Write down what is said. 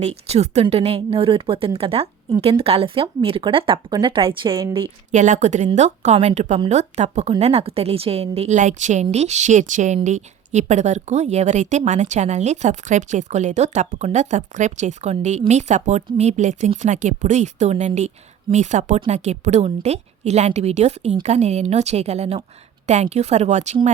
చూస్తుంటూనే నోరూరిపోతుంది కదా. ఇంకెందుకు ఆలస్యం, మీరు కూడా తప్పకుండా ట్రై చేయండి. ఎలా కుదిరిందో కామెంట్ రూపంలో తప్పకుండా నాకు తెలియజేయండి. లైక్ చేయండి, షేర్ చేయండి. ఇప్పటి వరకు ఎవరైతే మన ఛానల్ని సబ్స్క్రైబ్ చేసుకోలేదో తప్పకుండా సబ్స్క్రైబ్ చేసుకోండి. మీ సపోర్ట్, మీ బ్లెస్సింగ్స్ నాకు ఎప్పుడూ ఇస్తూ ఉండండి. మీ సపోర్ట్ నాకు ఎప్పుడూ ఉంటే ఇలాంటి వీడియోస్ ఇంకా నేను ఎన్నో చేయగలను. Thank you for watching my.